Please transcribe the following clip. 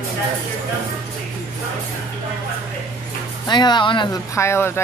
I like how that one has a pile of